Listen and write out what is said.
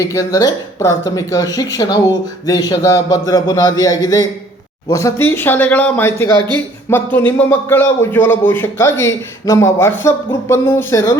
ಏಕೆಂದರೆ ಪ್ರಾಥಮಿಕ ಶಿಕ್ಷಣವು ದೇಶದ ಭದ್ರ ಬುನಾದಿಯಾಗಿದೆ. ವಸತಿ ಶಾಲೆಗಳ ಮಾಹಿತಿಗಾಗಿ ಮತ್ತು ನಿಮ್ಮ ಮಕ್ಕಳ ಉಜ್ವಲ ಭವಿಷ್ಯಕ್ಕಾಗಿ ನಮ್ಮ ವಾಟ್ಸಪ್ ಗ್ರೂಪನ್ನು ಸೇರಲು.